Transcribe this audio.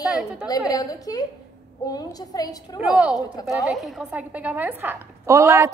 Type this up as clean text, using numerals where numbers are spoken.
Certo também. Lembrando que um de frente pro outro, tá bom? Pra ver quem consegue pegar mais rápido, tá Olá.